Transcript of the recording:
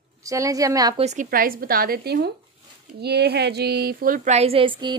चलें जी, अब मैं आपको इसकी प्राइस बता देती हूँ। ये है जी फुल प्राइस है इसकी।